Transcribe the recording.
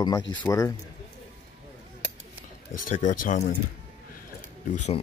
Nike sweater. Let's take our time and do some.